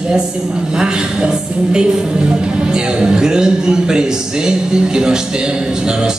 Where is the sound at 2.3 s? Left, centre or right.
Centre.